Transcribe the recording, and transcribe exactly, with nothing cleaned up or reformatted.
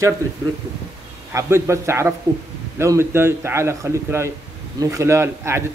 شرط الاسبريسو. حبيت بس أعرفكم، لو متضايق تعالى خليك رايق من خلال قعدتك.